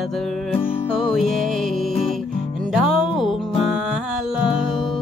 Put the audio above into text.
Oh yeah, and all my love.